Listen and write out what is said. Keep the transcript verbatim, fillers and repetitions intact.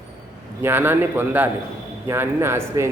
జ్ఞానాన్ని పొందాలి, జ్ఞానిని ఆశ్రయించాలి.